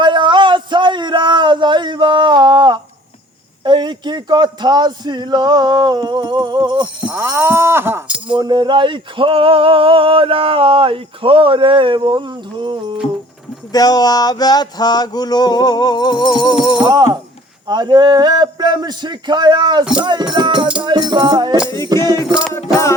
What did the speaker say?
সাইরা যাইবা, এই কি কথা ছিল? আহা। মনে রাইখো রাইখো রে বন্ধু দেওয়া ব্যথাগুলো। আরে প্রেম শিখায়া সাইরা যাইবা, এই কি কথা।